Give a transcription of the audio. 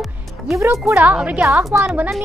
ಇವರು ಕೂಡ ಅವರಿಗೆ ಆಹ್ವಾನವನ್ನ.